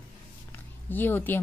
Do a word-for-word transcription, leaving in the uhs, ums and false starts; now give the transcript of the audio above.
ये होती है।